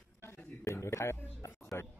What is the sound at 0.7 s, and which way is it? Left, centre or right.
Speech, left.